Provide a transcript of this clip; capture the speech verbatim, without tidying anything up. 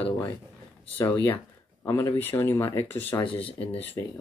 The way. So yeah, I'm gonna be showing you my exercises in this video.